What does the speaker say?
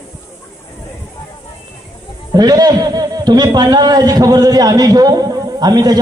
Ready? तुम्ही पडणार नाही याची खबरदारी आम्ही घेऊ. आम्ही त्याच्या.